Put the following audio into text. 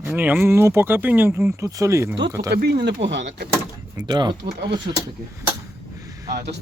Ні, ну по кабіні тут солідненько. Так. Тут по кабіні непогано. Кабіна. Да. От, а от що це таке? А, то.